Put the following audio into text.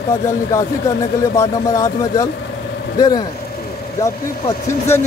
का जल निकासी करने के लिए वार्ड नंबर 8 में जल दे रहे हैं, जबकि पश्चिम से।